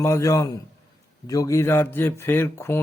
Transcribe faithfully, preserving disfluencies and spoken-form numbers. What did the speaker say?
Amazon. যোগী রাজ্যে ফের খুন।